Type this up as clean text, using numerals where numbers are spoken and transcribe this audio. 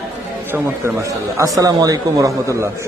চমৎকার মাশাআল্লাহ। আসসালামু আলাইকুম রহমতুল্লাহ।